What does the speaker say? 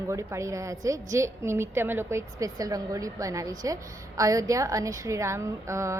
રંગોળી પાડી રહ્યા છે, જે નિમિત્તે અમે લોકો એક સ્પેશિયલ રંગોળી બનાવી છે અયોધ્યા અને શ્રી રામ.